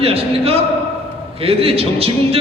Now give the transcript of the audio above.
아십니까? 걔들이 정치 공작.